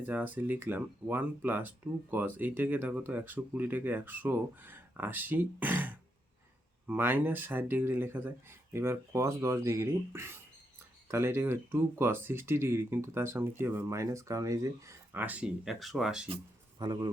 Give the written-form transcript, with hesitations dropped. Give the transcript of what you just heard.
যা আছে লিখলাম। One plus two কস, এইটাকে দেখো তো, 120টাকে 180 মাইনাস 60 ডিগ্রি লেখা যায়। এবার কস 10 ডিগ্রি, তাহলে এটাকে two cos 60 degree, কিন্তু তার সামনে কী হবে? মাইনাস, কারণ এই যে 80, 180, ভালো করে।